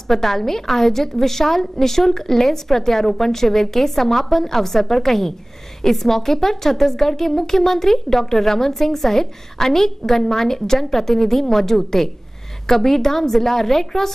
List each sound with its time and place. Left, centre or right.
0.1 s a woman's voice: centre